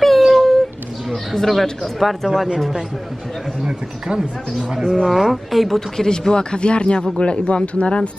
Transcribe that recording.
Zdróweczko. Bardzo ładnie tutaj. Taki kran jest zapilnowany. No. Ej, bo tu kiedyś była kawiarnia w ogóle i byłam tu na randce.